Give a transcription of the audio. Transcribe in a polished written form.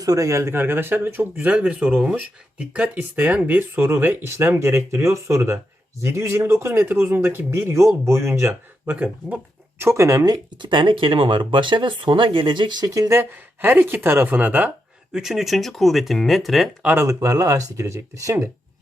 Soruya geldik arkadaşlar ve çok güzel bir soru olmuş. Dikkat isteyen bir soru ve işlem gerektiriyor soruda. 729 metre uzunluğundaki bir yol boyunca, bakın bu çok önemli, iki tane kelime var. Başa ve sona gelecek şekilde her iki tarafına da 3'ün 3. kuvveti metre aralıklarla ağaç dikilecektir. Şimdi